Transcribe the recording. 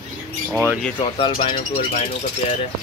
और ये चौथा albino to albino का पेयर है।